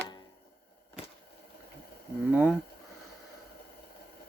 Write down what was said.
Ну.